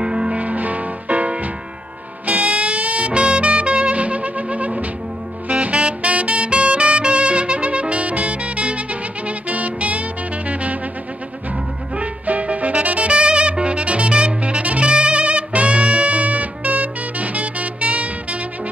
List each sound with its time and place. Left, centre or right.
0.0 s music: centre
0.4 s music: right
5.5 s saxophone: right
12.0 s music: right